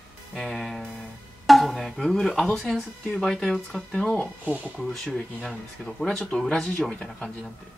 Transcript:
そうね、Google AdSense っていう媒体を使っての広告収益になるんですけど、これはちょっと裏事情みたいな感じになって。